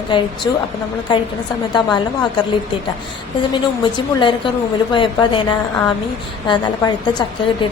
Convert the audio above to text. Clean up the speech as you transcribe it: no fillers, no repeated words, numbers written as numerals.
കഴിച്ചു. അപ്പം നമ്മൾ കഴിക്കുന്ന സമയത്ത് അമാലിനെ വാക്കറിലിരുത്തിയിട്ടാണ്. പിന്നെ ഉമ്മച്ചിയും പിള്ളേരൊക്കെ റൂമിൽ പോയപ്പോൾ അതേന ആമി നല്ല പഴുത്ത ചക്ക കിട്ടിയിട്ട്.